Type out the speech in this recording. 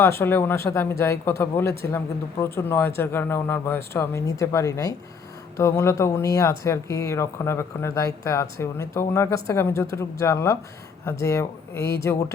আসলে ওনার সাথে আমি যাই কথা বলেছিলাম, কিন্তু প্রচুর নয়েজের কারণে ওনার ভয়েসটা আমি নিতে পারি নাই। তো মূলত উনি আছে আর কি, রক্ষণাবেক্ষণের দায়িত্বে আছে উনি। তো ওনার কাছ থেকে আমি যতটুকু জানলাম যে এই যে।